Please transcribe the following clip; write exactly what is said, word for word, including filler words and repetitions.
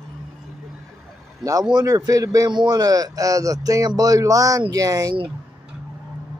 And I wonder if it had been one of uh, the Thin Blue Line gang.